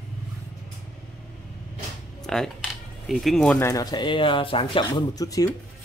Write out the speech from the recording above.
Đấy, thì cái nguồn này nó sẽ sáng chậm hơn một chút xíu.